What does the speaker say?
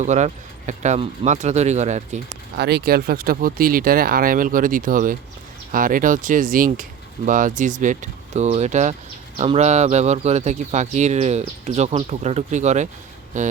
করার একটা মাত্রা তৈরি করে আর কি। আর এই ক্যালফ্লেক্সটা প্রতি লিটারে 2.5 ml করে দিতে হবে। আর এটা হচ্ছে জিঙ্ক বা জিসবেট। তো এটা আমরা ব্যবহার করে থাকি পাখির যখন ঠুকরাঠুকরি করে।